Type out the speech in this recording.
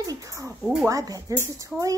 Oh, I bet there's a toy.